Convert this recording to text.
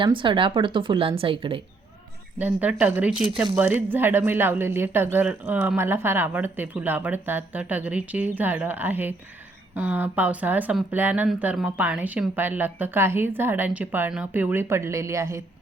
जाम सडा पडतो फुलांचा इकडे. नंतर टगरीची इथे बरीच झाडं मी लावलेली आहे. टगर मला फार आवडते, फुलं आवडतात, तर टगरीची झाडं आहेत. पावसाळा संपल्यानंतर मग पाणी शिंपायला लागतं. काही झाडांची पानं पिवळी पडलेली आहेत.